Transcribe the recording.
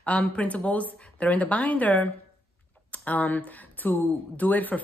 printables that are in the binder to do it for